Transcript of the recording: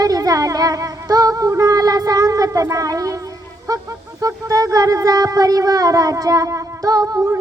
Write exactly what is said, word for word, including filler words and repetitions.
झाल्या तो कुणाला सांगत नाही. फक्त फक्त गरजा परिवाराच्या तो पूर्ण.